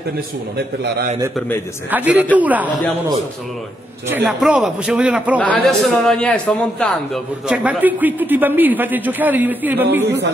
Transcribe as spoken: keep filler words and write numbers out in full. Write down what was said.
Per nessuno, né per la Rai né per Mediaset. Addirittura! Ce l'abbiamo noi. Solo noi. C'è una prova, possiamo vedere una prova. Ma adesso non ho niente, sto montando purtroppo. Cioè, ma qui, qui tutti i bambini, fate giocare, divertire i bambini. No, lui fa